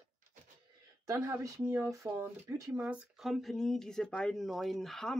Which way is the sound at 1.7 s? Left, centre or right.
Right.